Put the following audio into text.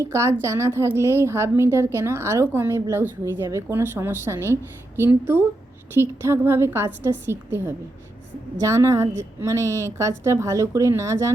কাজ জানা থাকলে হাফ মিটার কেন, আরও কমে ব্লাউজ হয়ে যাবে, কোনো সমস্যা নেই। কিন্তু ঠিকঠাকভাবে কাজটা শিখতে হবে। জানা মানে কাজটা ভালো করে না জানলে।